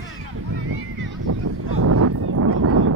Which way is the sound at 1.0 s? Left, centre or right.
Right.